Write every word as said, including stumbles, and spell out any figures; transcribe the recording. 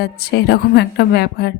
যাচ্ছে, এরকম একটা ব্যাপার।